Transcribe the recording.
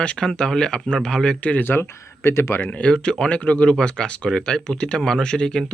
মাস খান তাহলে আপনার ভালো একটি রেজাল্ট পেতে পারেন। এ হচ্ছে অনেক রোগের উপর কাজ করে, তাই প্রতিটা মানুষেরই কিন্তু।